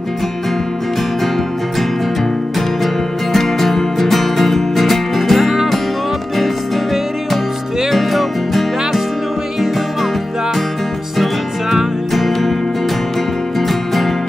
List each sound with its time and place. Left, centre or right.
3.3 s music: centre
11.7 s music: centre
13.6 s music: centre